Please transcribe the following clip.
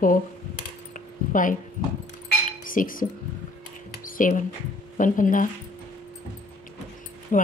4 5 6 7, 1 फंदा।